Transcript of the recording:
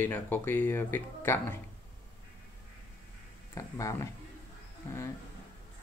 Đây là có cái vết cạn này, cạn bám này. Đấy.